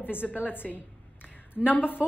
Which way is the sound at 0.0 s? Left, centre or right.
Left.